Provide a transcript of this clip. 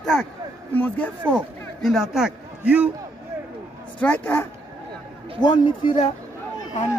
Attack, you must get four in the attack. You, striker, one midfielder, and.